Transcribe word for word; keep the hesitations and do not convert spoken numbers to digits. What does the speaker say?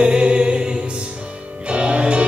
Guide.